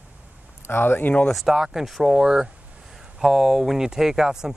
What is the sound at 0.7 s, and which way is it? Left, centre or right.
Speech, left.